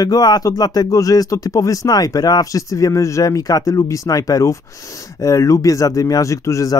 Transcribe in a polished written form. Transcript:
A to dlatego, że jest to typowy snajper, a wszyscy wiemy, że Mikaty lubi snajperów, lubię zadymiarzy, którzy